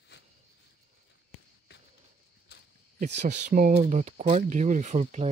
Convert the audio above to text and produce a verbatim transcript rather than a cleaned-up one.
It's a small but quite beautiful place.